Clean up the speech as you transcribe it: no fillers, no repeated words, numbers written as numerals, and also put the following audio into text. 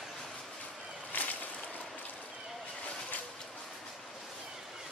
(no speech)